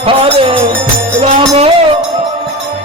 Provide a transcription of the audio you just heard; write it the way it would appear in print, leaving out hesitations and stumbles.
Hare Ram.